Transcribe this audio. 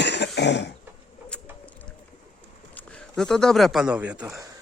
No to dobra, panowie, to.